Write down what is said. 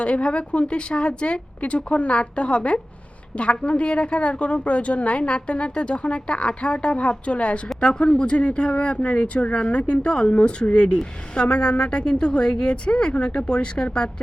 এভাবে খুন্তির সাহায্যে কিছুক্ষণ নাড়তে হবে। ঢাকনা দিয়ে রাখার আর কোনো প্রয়োজন নাই। নাড়তে নাড়তে যখন একটা আঠা আঠা ভাব চলে আসবে তখন বুঝে নিতে হবে আপনার এঁচোড় রান্না কিন্তু অলমোস্ট রেডি। তো আমার রান্নাটা কিন্তু হয়ে গিয়েছে। এখন একটা পরিষ্কার পাত্রে